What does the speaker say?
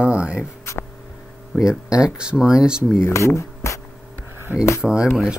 5. We have x minus mu, 85 minus